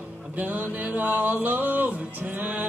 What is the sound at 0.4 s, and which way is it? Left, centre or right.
Music, right.